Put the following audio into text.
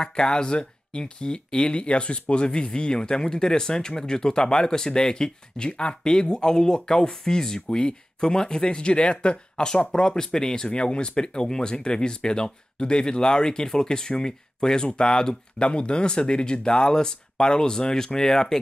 Casa em que ele e a sua esposa viviam. Então é muito interessante como é que o diretor trabalha com essa ideia aqui de apego ao local físico, e foi uma referência direta à sua própria experiência. Eu vi em algumas entrevistas, perdão, do David Lowery, que ele falou que esse filme foi resultado da mudança dele de Dallas para Los Angeles, como ele era